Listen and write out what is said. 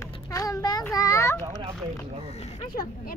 আসো।